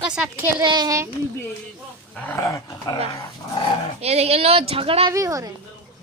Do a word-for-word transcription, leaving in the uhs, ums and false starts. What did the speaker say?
का साथ खेल रहे हैं। ये देखिए लोग झगड़ा भी हो रहा है।